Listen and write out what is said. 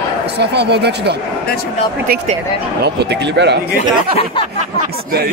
Eu sou a favor do antidoping. Antidoping tem que ter, né? Não, pô, tem que liberar. Isso daí.